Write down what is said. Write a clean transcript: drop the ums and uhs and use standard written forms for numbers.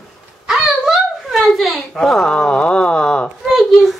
I love presents. Aww. Thank you.